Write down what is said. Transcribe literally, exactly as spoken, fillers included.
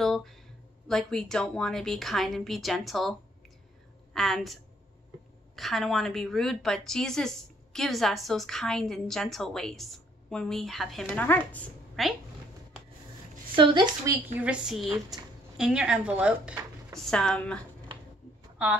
Like we don't want to be kind and be gentle and kind of want to be rude, but Jesus gives us those kind and gentle ways when we have him in our hearts, right? So this week you received in your envelope some awesome